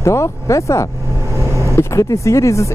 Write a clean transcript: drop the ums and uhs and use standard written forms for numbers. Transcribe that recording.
Doch, besser. Ich kritisiere dieses